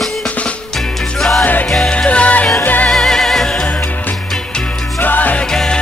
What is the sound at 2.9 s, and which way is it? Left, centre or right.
Music, centre.